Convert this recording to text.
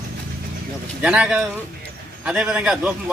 జనా గారు, అదేవిధంగా దూపం.